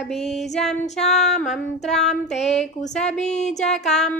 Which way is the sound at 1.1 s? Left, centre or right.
Centre.